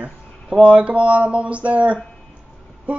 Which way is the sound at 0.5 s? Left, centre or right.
Right.